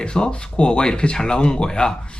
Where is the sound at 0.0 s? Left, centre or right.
Left.